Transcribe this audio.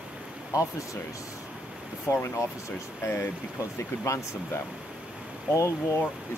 Officers, the foreign officers, because they could ransom them. All war is